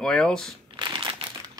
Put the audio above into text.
Oils.